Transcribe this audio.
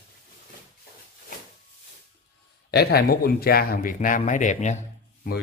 S21 Ultra hàng Việt Nam, máy đẹp nha.